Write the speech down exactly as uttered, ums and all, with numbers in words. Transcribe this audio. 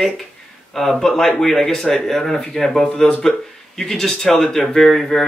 Thick, uh, but lightweight. I guess I, I don't know if you can have both of those, but you can just tell that they're very, very